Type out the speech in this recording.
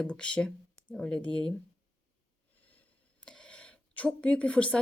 Bu kişi. Öyle diyeyim. Çok büyük bir fırsat.